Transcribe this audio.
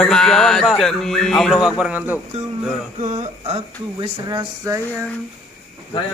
Setiawan, Pak. Aja nih. Allahu Akbar ngantuk. Aku wis sayang.